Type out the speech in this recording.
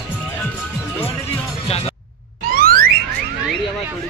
मेरी आवाज थोड़ी।